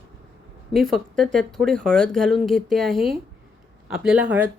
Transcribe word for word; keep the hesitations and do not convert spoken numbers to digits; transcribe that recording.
मी फक्त त्यात थोडी हळद घालून घेते आहे. आपल्याला हळद.